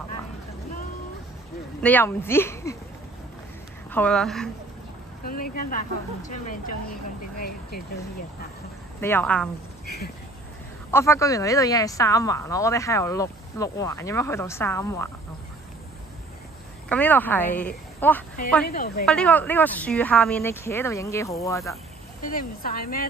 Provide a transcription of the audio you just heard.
嘛？你又唔知？好啦。咁呢間大學唔出名中醫，咁點解要叫中醫藥大學？你又啱。我發覺原來呢度已經係三環咯，我哋係由六環咁樣去到三環咯。咁呢度係哇，喂。呢度喂，呢個樹下面你企喺度影幾好啊！就你哋唔曬咩？